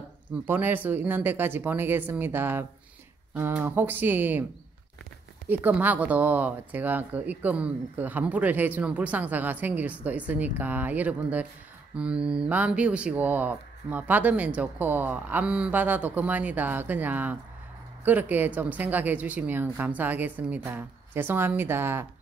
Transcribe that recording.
보낼 수 있는 데까지 보내겠습니다. 혹시 입금하고도 제가 그 입금 그 환불을 해주는 불상사가 생길 수도 있으니까 여러분들 마음 비우시고 뭐 받으면 좋고 안 받아도 그만이다, 그냥 그렇게 좀 생각해 주시면 감사하겠습니다. 죄송합니다.